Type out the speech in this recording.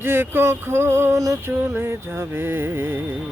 যে কখন চলে যাবে।